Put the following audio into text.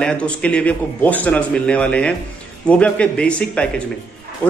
हैं तो उसके लिए भी आपको बहुत से चैनल्स मिलने वाले हैं, वो भी आपके बेसिक पैकेज में। और